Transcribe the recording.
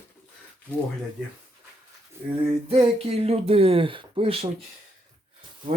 В огляді. Деякі люди пишуть.